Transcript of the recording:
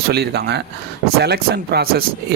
சொல்லியிருக்காங்க. Selection process.